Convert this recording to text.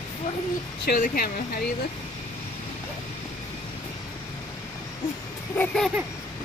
Show the camera. How do you look?